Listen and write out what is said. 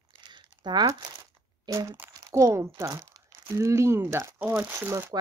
tá? É conta linda, ótima.